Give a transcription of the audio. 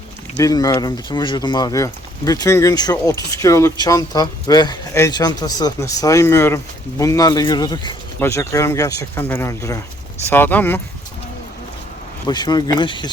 Bilmiyorum, bütün vücudum ağrıyor. Bütün gün şu 30 kiloluk çanta ve el çantasını saymıyorum. Bunlarla yürüdük. Bacaklarım gerçekten beni öldürüyor. Sağdan mı? Başıma güneş.